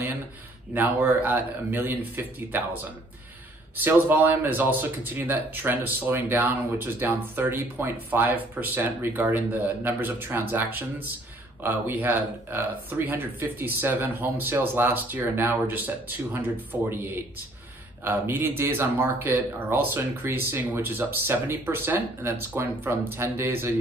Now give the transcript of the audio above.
Now we're at 1,050,000. Sales volume is also continuing that trend of slowing down, which is down 30.5% regarding the numbers of transactions. We had 357 home sales last year, and now we're just at 248. Median days on market are also increasing, which is up 70%, and that's going from 10 days a